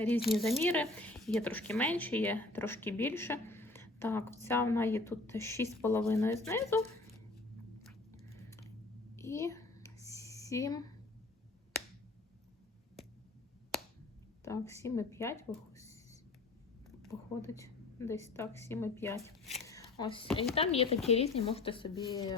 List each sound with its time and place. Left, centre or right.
0.3 s speech: centre
8.3 s typing: centre
9.1 s a sound: centre
14.4 s speech: centre
17.0 s a woman's voice: centre